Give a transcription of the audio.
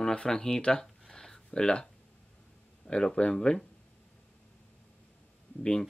Una franjita, ¿verdad? Ahí lo pueden ver. Bien.